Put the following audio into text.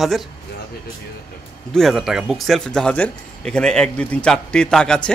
জাহাজের 2000 টাকা। বুক সেলফ জাহাজের এখানে 1 2 3 4টি তাক আছে।